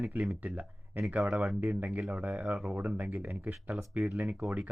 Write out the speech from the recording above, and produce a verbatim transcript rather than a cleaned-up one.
എനിക്ക് ലിമിറ്റില്ല. എനിക്കവിടെ വണ്ടി ഉണ്ടെങ്കിൽ, അവിടെ റോഡുണ്ടെങ്കിൽ എനിക്ക് ഇഷ്ടമുള്ള സ്പീഡിൽ എനിക്ക് ഓടിക്കാം.